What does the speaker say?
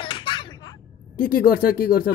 के के गर्छ के गर्छ।